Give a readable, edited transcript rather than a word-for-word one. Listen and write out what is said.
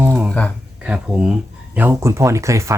ครับ ครับผม แล้วคุณพ่อนี่เคยฝัน